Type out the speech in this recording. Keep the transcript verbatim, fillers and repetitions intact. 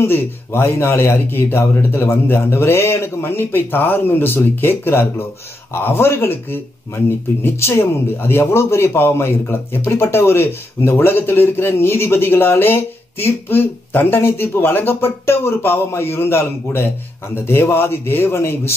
வாயினாலே அறிக்கையிட்டு அவரிடத்துல வந்து ஆண்டவரே எனக்கு மன்னிப்பை தாரும் என்று சொல்லி கேட்கிறார்களோ அவர்களுக்கு மன்னிப்பு நிச்சயம் உண்டு. அது எவ்வளவு பெரிய பாவமாய் இருக்கலாம், எப்படிப்பட்ட ஒரு இந்த உலகத்தில் இருக்கிற நீதிபதிகளாலே தீர்ப்பு தண்டனை தீர்ப்பு வழங்கப்பட்ட ஒரு பாவமாய் இருந்தாலும் கூட அந்த தேவாதி தேவனை.